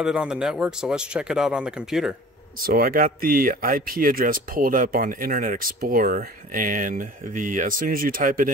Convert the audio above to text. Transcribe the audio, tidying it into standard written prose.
It on the network, so let's check it out on the computer. So I got the IP address pulled up on Internet Explorer, and as soon as you type it